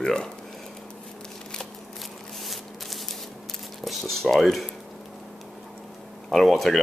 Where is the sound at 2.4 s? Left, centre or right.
Centre.